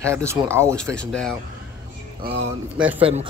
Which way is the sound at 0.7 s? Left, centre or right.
Centre.